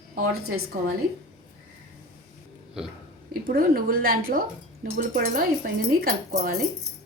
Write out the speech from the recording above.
Powder చేసుకోవాలి. ఇప్పుడు నువ్వుల దాంట్లో నువ్వుల పొడిలో ఈ పిండిని కలుపుకోవాలి.